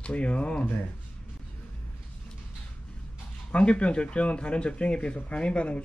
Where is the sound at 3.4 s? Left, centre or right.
Left.